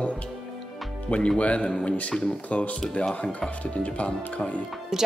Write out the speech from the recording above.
When you wear them, when you see them up close, that they are handcrafted in Japan, can't you? The